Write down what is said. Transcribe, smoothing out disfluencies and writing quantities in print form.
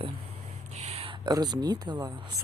Розмітила.